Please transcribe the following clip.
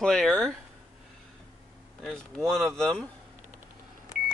Player. There's one of them.